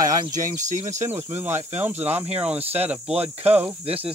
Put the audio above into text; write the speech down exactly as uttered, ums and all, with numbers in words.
Hi, I'm James Stevenson with Moonlight Films, and I'm here on the set of Blood Cove. This is